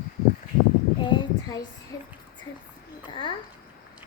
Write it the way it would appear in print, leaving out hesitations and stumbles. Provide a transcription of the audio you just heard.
네, 잘 했습니다.